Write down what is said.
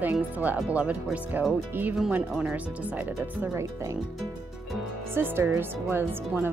Things to let a beloved horse go, even when owners have decided it's the right thing. Sisters was one of